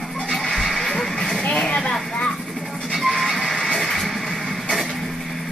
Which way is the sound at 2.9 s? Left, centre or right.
Centre.